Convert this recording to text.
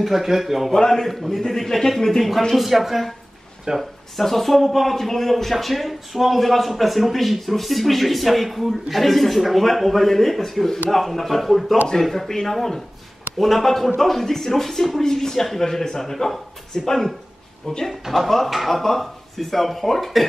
Une claquette et on va. Voilà, mettez des claquettes, mettez quelque chose. Ici après. Tiens. Ça soit soit vos parents qui vont venir vous chercher, soit on verra sur place. C'est l'OPJ, c'est l'officier de police judiciaire. Cool. Allez-y, monsieur, on va y aller parce que là, on n'a pas trop le temps. Vous allez me faire payer une amende. On n'a pas trop le temps, je vous dis que c'est l'officier de police judiciaire qui va gérer ça, d'accord? C'est pas nous. Ok? À part si c'est un prank.